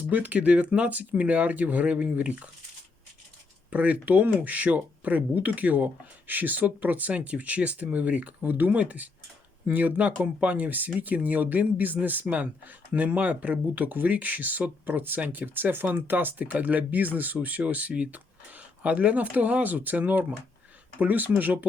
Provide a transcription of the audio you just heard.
Збитки 19 мільярдів гривень в рік. При тому, що прибуток його 600% чистими в рік. Вдумайтесь, ні одна компанія в світі, ні один бізнесмен не має прибуток в рік 600%. Це фантастика для бізнесу всього світу. А для Нафтогазу це норма. Плюс ми ж.